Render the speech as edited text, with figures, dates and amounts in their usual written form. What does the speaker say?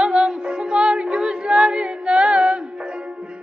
Balam xumar gözlərindən.